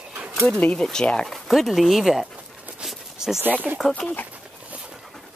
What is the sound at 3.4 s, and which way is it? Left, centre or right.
Speech, right.